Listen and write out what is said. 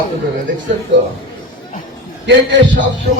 দেখছেন তো? কে কে সবসময়।